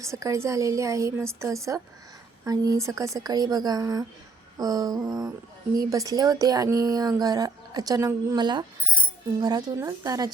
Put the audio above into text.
सकाळी झालेली आहे मस्त असं. आणि सकाळ सकाळी बघा मी बसले होते आणि अचानक मला घरातूनच दाराच्या.